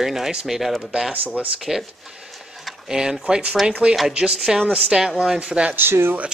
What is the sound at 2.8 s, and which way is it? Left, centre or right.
A man's voice, centre.